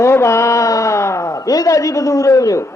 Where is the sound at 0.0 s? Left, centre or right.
Left.